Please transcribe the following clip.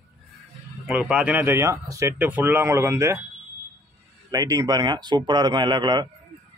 உங்களுக்கு பார்த்தீங்கன்னா தெரியும், செட்டு ஃபுல்லாக உங்களுக்கு வந்து லைட்டிங் பாருங்கள், சூப்பராக இருக்கும். எல்லா கலர்.